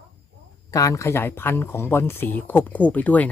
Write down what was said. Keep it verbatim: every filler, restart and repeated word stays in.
การขยายพันธุ์ของบอนสีควบคู่ไปด้วย